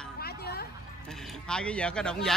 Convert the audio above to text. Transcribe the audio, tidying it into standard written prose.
Hai cái vợt cái động.